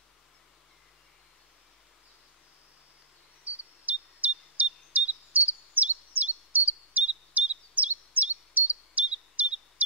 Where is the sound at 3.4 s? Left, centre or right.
Right.